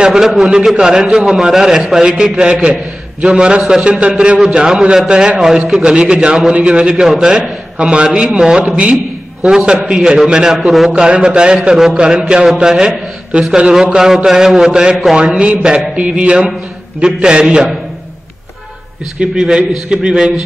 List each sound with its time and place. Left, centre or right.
0.0 s a man's voice: centre
8.9 s a sound: centre
9.6 s a man's voice: right
19.1 s a man's voice: centre